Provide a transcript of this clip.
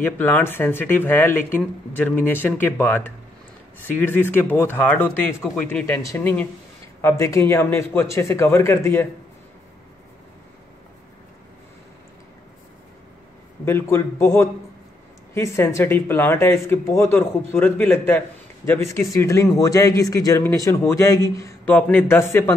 ये plant sensitive है, लेकिन जर्मिनेशन के बाद सीड्स इसके बहुत हार्ड होते हैं, इसको कोई इतनी टेंशन नहीं है। अब देखें, ये हमने इसको अच्छे से कवर कर दिया है, बिल्कुल बहुत ही सेंसिटिव प्लांट है, इसके बहुत और ख़ूबसूरत भी लगता है। जब इसकी सीडलिंग हो जाएगी, इसकी जर्मिनेशन हो जाएगी, तो आपने 10 से